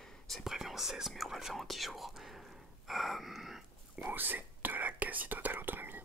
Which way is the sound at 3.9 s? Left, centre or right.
Right.